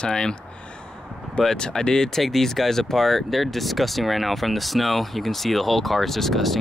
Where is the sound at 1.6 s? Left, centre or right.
Centre.